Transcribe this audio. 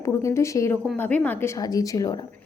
পুরো কিন্তু সেই রকমভাবেই মাকে সাজিয়েছিল ওরা।